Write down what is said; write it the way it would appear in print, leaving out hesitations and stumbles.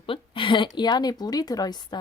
이 안에 물이 들어있어요.